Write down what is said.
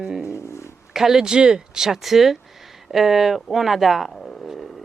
Kalıcı çatı, ona da.